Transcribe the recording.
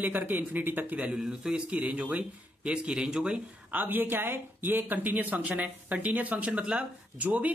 लेकर के इंफिनिटी तक की वैल्यू ले लूं, तो इसकी रेंज हो गई, ये इसकी रेंज हो गई। अब ये क्या है, ये एक कंटिन्यूअस फंक्शन है। कंटिन्यूअस फंक्शन मतलब जो भी